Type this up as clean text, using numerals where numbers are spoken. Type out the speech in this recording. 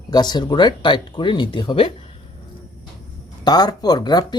গাছের গোড়ায় টাইট করে নিতে হবে। তারপর গ্রাফটিং।